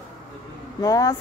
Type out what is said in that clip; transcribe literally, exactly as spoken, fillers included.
Nossa.